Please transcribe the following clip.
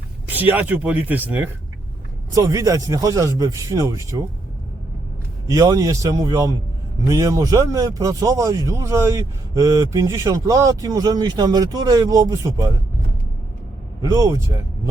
Przyjaciół politycznych, co widać chociażby w Świnoujściu. I oni jeszcze mówią, my nie możemy pracować dłużej 50 lat i możemy iść na emeryturę i byłoby super. Ludzie, no.